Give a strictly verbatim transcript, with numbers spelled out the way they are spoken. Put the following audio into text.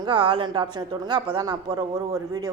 All என்ற ஆப்ஷனை தொடுங்க. அப்போ தான் நான் போகிற ஒரு ஒரு வீடியோ.